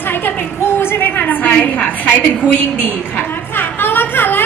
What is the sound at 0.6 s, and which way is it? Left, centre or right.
A woman's voice, left.